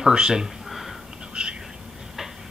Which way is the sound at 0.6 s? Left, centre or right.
Centre.